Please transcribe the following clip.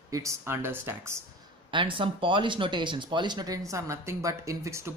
It's under stacks. And some polish notations. Polish notations are nothing but infix to